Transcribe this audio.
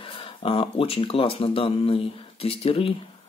Очень классно данные твистеры.